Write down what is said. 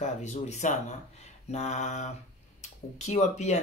Vizuri sana, na ukiwa pia.